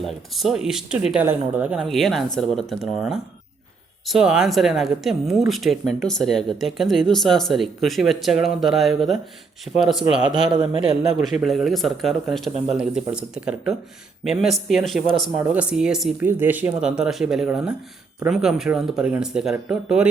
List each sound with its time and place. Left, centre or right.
0.0 s speech: centre
10.3 s a man's voice: right
11.2 s speech: centre